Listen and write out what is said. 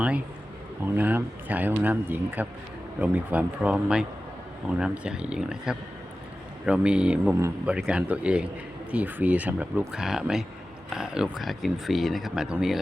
ไหมห้องน้ำชายห้องน้ำหญิงครับ เรามีความพร้อมไหมห้องน้ำชายหญิงนะครับ เรามีมุมบริการตัวเองที่ฟรีสำหรับลูกค้าไหม ลูกค้ากินฟรีนะครับ มาตรงนี้